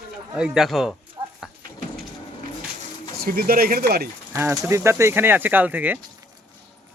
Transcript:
ওই দেখো। সুদীপ দার এখানে তো বাড়ি। হ্যাঁ, সুদীপ দা তো এখানেই আছে কাল থেকে।